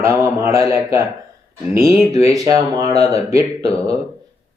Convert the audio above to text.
ಮಾಡಲ್ಯಾಕ ನೀ ದ್ವೇಷ ಮಾಡೋದ ಬಿಟ್ಟು.